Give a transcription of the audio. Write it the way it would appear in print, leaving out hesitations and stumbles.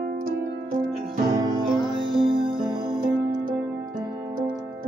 And who are you?